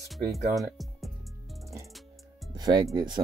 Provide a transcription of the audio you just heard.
Speak on it. The fact that